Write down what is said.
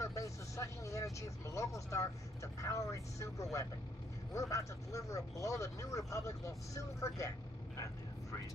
Base is sucking the energy from a local star to power its superweapon. We're about to deliver a blow the New Republic will soon forget. And the free.